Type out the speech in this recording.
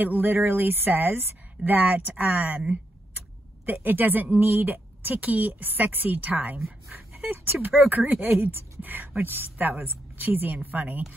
It literally says that it doesn't need ticky sexy time to procreate, which that was cheesy and funny.